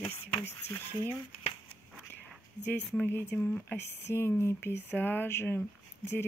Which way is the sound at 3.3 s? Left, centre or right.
Centre.